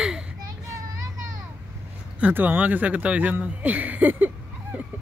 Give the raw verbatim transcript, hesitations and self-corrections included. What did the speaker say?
A tu mamá, ¿qué sea que estaba diciendo?